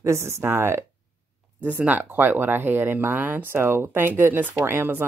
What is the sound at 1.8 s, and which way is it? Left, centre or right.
Speech, right.